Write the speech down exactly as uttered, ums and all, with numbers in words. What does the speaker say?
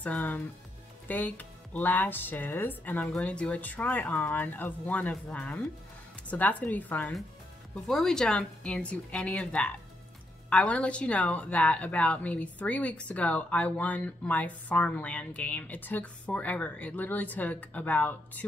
Some fake lashes, and I'm going to do a try on of one of them. So that's gonna be fun. Before we jump into any of that, I wanna let you know that about maybe three weeks ago, I won my farmland game. It took forever. It literally took about two